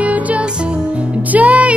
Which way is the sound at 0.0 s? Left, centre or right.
Right.